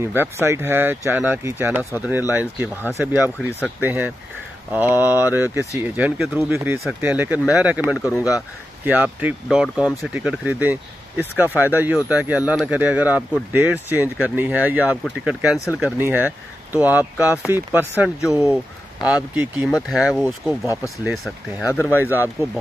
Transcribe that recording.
Website है China की, China southern airlines की, वहाँ से भी आप ख़रीद सकते हैं और किसी एजेंट के थ्रू भी ख़रीद सकते हैं। लेकिन मैं रेकमेंड करूँगा कि आप trip.com से टिकट ख़रीदें। इसका फ़ायदा ये होता है कि अल्लाह न करे अगर आपको डेट्स चेंज करनी है या आपको टिकट कैंसिल करनी है तो आप काफ़ी परसेंट जो आपकी कीमत है वो उसको वापस ले सकते हैं। अदरवाइज़ आपको।